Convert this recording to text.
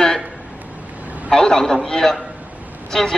口頭同意啦，先至。